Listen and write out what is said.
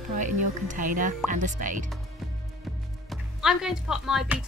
Right in your container and a spade. I'm going to pop my beetle